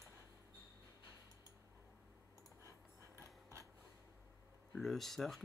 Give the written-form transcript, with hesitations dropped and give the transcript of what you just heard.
Le cercle.